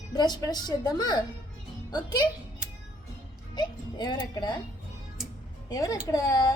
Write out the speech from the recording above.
Brush చేద్దామా? Okay. ఎవరక్కడ? ఎవరక్కడ?